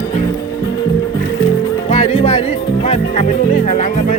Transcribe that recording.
ไหว้ดิไหว้ดิไหว้กลับไปนู่นนี่หันหลังกันไป